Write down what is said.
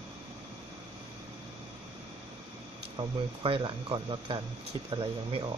เอามือไขว้หลังก่อนละกัน คิดอะไรยังไม่ออก